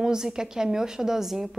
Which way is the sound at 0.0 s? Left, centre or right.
Centre.